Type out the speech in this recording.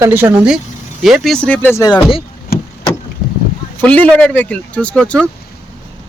Condition ఉంది. ఏ piece replace లేదండి. Fully loaded vehicle చూసుకోవచ్చు.